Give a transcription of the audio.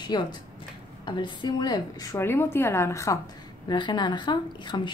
אבל שימו לב, שואלים אותי על ההנחה, ולכן ההנחה היא 50.